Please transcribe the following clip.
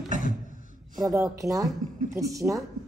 प्रदक्षिणा Krishna.